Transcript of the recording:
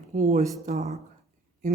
Ось так.